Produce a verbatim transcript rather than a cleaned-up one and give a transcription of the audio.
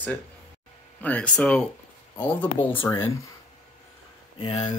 That's it. All right, so all of the bolts are in, and